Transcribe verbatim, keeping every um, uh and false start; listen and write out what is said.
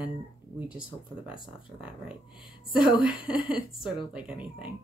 And we just hope for the best after that, right? So it's sort of like anything.